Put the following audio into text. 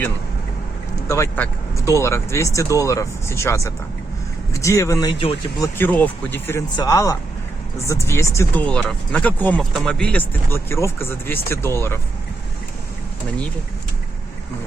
Давайте так, в долларах, 200 долларов сейчас это. Где вы найдете блокировку дифференциала за 200 долларов? На каком автомобиле стоит блокировка за 200 долларов? На Ниве? Ну,